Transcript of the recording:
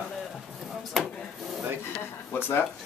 Thank you. What's that?